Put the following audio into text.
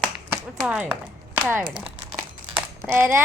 ചായ ഇവിടെ, ചായ ഇവിടെ തരാ.